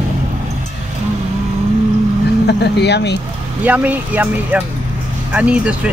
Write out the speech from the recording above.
Yummy. Yummy, yummy, yummy. I need this.